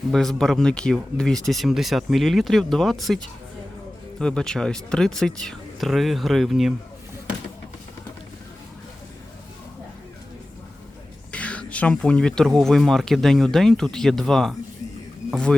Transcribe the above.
Без барвників 270 мл, 20, вибачаюсь, 33 гривні. Шампунь від торгової марки День у день. Тут є два види.